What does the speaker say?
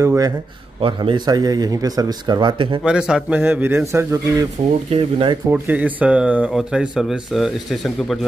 हुए हैं और हमेशा ये यहीं पे सर्विस करवाते हैं। हमारे साथ में है वीरेंद्र सर, जो कि फोर्ड के, विनायक फोर्ड के इस authorise service station के ऊपर जो।